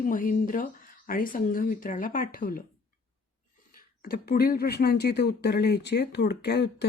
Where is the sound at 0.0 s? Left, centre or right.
Left.